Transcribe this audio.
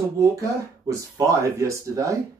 Walker was 5 yesterday.